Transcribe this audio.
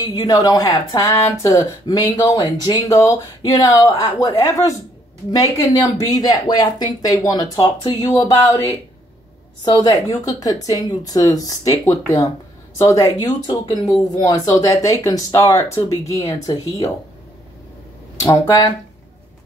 You know, don't have time to mingle and jingle. You know, whatever's making them be that way, I think they want to talk to you about it so that you could continue to stick with them, so that you two can move on, so that they can start to begin to heal. Okay?